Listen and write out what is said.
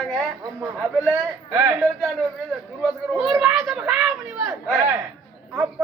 ஆமா. அதுல துர்வாசகர். துர்வாச மகாமுனிவர்.